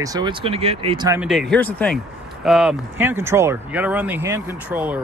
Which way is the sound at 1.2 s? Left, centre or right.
Centre.